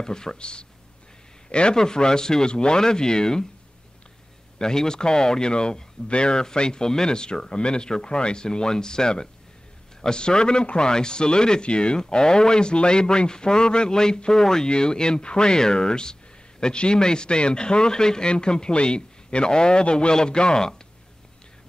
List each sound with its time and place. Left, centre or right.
0.0 s speech: left
0.4 s speech: left
1.8 s speech: left
2.5 s speech: left
4.6 s speech: left